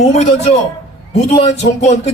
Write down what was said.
몸을 던져 무도한 정권.